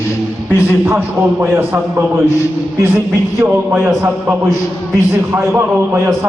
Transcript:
Bizi taş olmaya satmamış, bizi bitki olmaya satmamış, bizi hayvan olmaya satmamış.